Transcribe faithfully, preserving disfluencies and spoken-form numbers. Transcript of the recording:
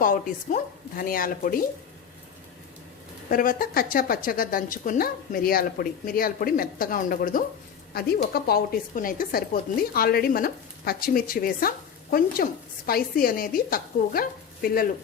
పావు tea spoon ధనియాల పొడి, తర్వాత కచ్చా పచ్చగా దంచుకున్న మిరియాల పొడి. మిరియాల పొడి మెత్తగా ఉండకూడదు, అది ఒక పావు టీ స్పూన్ అయితే సరిపోతుంది. ఆల్రెడీ మనం పచ్చిమిర్చి వేసాం, కొంచెం స్పైసీ అనేది తక్కువగా పిల్లలు.